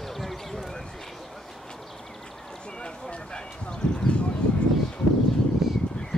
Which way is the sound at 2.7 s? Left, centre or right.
Left.